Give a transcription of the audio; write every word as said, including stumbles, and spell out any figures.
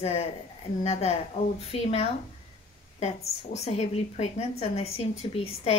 A, another old female that's also heavily pregnant, and they seem to be staying.